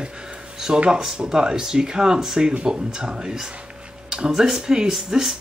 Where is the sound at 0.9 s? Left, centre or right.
Centre.